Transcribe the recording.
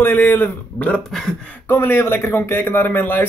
Kom even lekker gewoon kijken naar mijn live.